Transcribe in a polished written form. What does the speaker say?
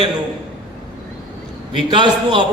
વિકાસનું આપણું.